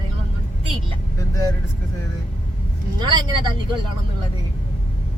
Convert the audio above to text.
കാര്യങ്ങളൊന്നും എടുത്തില്ല. എന്താ ഡിസ്കസ് ചെയ്ത്? നിങ്ങളെങ്ങനെ തല്ലിക്കൊല്ലണം എന്നുള്ളത്.